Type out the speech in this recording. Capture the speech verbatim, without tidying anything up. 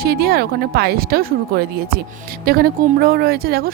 দিয়ে আর ওখানে পায়েসটাও শুরু করে দিয়েছি। তো এখানে কুমড়োও রয়েছে দেখো।